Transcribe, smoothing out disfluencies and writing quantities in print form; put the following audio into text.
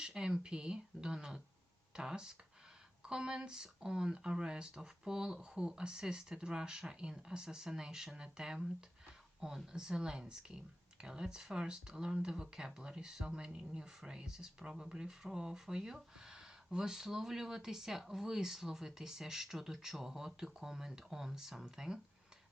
MP Donald Tusk comments on arrest of Pole who assisted Russia in assassination attempt on Zelensky. Okay, let's first learn the vocabulary. So many new phrases probably for you. Висловлюватися, висловитися щодо чого, to comment on something.